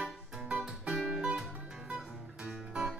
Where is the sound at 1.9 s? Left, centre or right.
Centre.